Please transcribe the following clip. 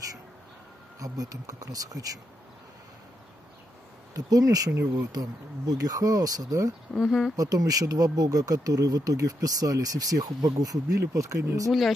Об этом как раз хочу. Ты помнишь, у него там боги хаоса, да? Угу. Потом еще два бога, которые в итоге вписались и всех богов убили под конец.